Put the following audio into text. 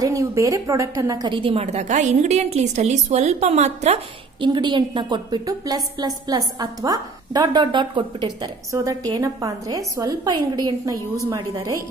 ನೀವು ಬೇರೆ ಪ್ರಾಡಕ್ಟ್ ಅನ್ನ ಖರೀದಿ ಮಾಡಿದಾಗ ಇಂಗ್ರೀಡಿಯೆಂಟ್ ಲಿಸ್ಟ್ ಅಲ್ಲಿ ಸ್ವಲ್ಪ ಮಾತ್ರ ಇಂಗ್ರೀಡಿಯೆಂಟ್ ನ ಕೊಟ್ಬಿಟ್ಟು plus plus plus ಅಥವಾ dot dot dot ಕೊಟ್ಬಿಟ್ಟಿರ್ತಾರೆ. So that ಏನಪ್ಪಾ ಅಂದ್ರೆ ಸ್ವಲ್ಪ ಇಂಗ್ರೀಡಿಯೆಂಟ್ ನ ಯೂಸ್ ಮಾಡಿದ್ದಾರೆ.